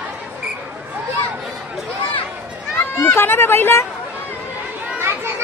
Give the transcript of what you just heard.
मुकाना बे बैला.